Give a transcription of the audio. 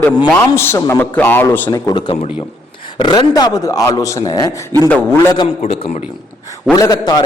மாம்சம் நமக்கு ஆலோசனை கொடுக்க முடியும். இரண்டாவது ஆலோசனை இந்த உலகம் கொடுக்க முடியும். உலகத்தார்.